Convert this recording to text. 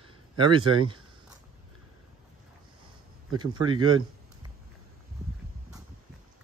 Everything. Looking pretty good.